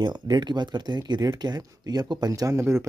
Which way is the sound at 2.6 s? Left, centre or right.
Right.